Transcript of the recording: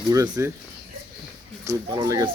ঘুরেছি, খুব ভালো লেগেছে।